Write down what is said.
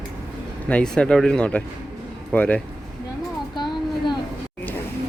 നൈസായിട്ട് അവിടെ ഇരുന്നോട്ടെ, പോരെ. ഞാൻ നോക്കാൻ വന്നതാ.